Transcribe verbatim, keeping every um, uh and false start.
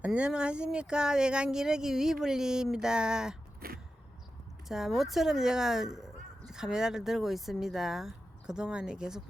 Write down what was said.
안녕하십니까. 외관기러기 위블리입니다. 자, 모처럼 제가 카메라를 들고 있습니다. 그동안에 계속.